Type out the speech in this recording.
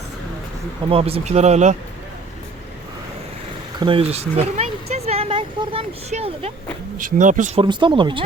Ama bizimkiler hala kına gecesinde. Foruma gideceğiz. Ben belki oradan bir şey alırım. Şimdi ne yapıyoruz? Forum İstanbul'a mı gideceğiz?